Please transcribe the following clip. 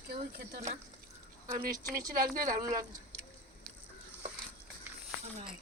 কেউই খেত না। আর মিষ্টি মিষ্টি লাগছে, দারুণ লাগছে।